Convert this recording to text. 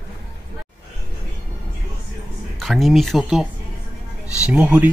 カニ味噌と霜降り。